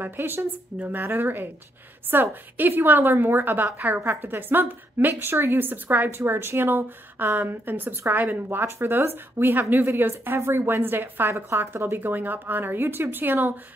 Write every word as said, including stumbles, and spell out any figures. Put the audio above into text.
My patients, no matter their age. So if you want to learn more about chiropractic this month, make sure you subscribe to our channel um, and subscribe and watch for those. We have new videos every Wednesday at five o'clock that'll be going up on our YouTube channel.